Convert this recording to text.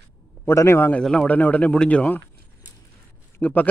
உடனே வாங்க, இதெல்லாம் உடனே உடனே முடிஞ்சிடும். இங்கே பக்கத்தில்.